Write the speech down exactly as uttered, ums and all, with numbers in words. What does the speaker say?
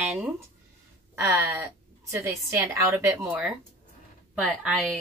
End, uh, so they stand out a bit more, but I